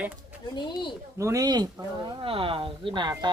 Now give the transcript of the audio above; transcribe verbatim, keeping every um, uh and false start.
นู่นนี่ นู่นนี่อ่าคือหน้าตา